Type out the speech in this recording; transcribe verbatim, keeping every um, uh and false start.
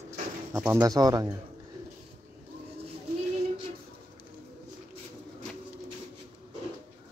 delapan belas orang ya.